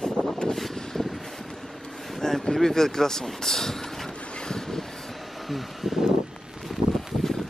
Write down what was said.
Une pluie verglaçante.